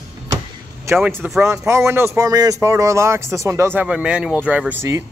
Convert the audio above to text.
Coming to the front, power windows, power mirrors, power door locks. This one does have a manual driver's seat.